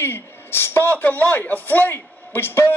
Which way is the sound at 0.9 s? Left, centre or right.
Left.